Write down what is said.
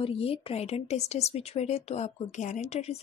और ये tried and tested switch word है, तो आपको गारंटेड।